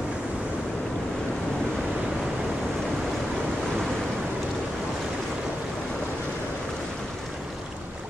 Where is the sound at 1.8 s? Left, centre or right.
Centre.